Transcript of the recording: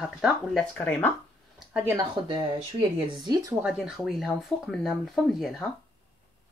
هكذا ولات كريمة. غادي ناخذ شوية ديال الزيت وغادي نخويه لها من فوق منها من الفم ديالها.